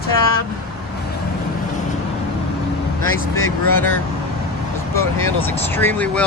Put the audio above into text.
Tab. Nice big rudder. This boat handles extremely well.